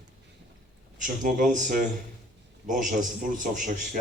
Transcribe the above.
Wszechmogący Boże, Stwórco Wszechświata,